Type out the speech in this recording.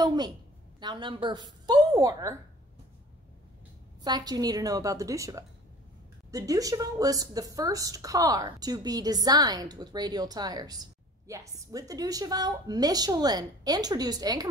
Go me. Now, number 4 fact you need to know about the Deux Chevaux. The Deux Chevaux was the first car to be designed with radial tires. Yes, with the Deux Chevaux, Michelin introduced and